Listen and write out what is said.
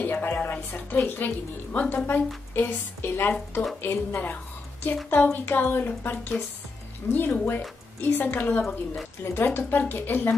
Para realizar trail, trekking y mountain bike es el Alto El Naranjo, que está ubicado en los parques Ñilhue y San Carlos de Apoquindo. La entrada a estos parques es la